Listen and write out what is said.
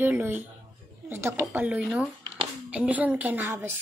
Loy. Mas dako pa loy, no? And this one can have a